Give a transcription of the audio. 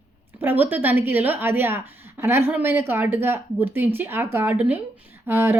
ప్రభుత్వ తనిఖీలలో అది అనర్హమైన కార్డుగా గుర్తించి ఆ కార్డుని